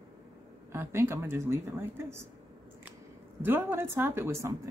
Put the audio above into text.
I think I'm gonna just leave it like this. Do I want to top it with something?